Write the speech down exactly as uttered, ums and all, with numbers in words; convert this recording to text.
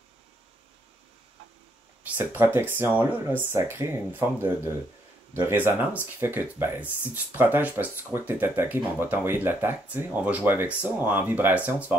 Puis cette protection-là, là, ça crée une forme de, de, de résonance qui fait que ben, si tu te protèges parce que tu crois que tu es attaqué, ben, on va t'envoyer de l'attaque, tu sais. On va jouer avec ça. En vibration, tu vas